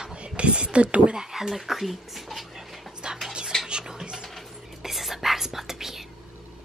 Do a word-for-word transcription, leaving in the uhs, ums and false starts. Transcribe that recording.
This is the door that hella creaks. Stop making so much noise. This is a bad spot to be in.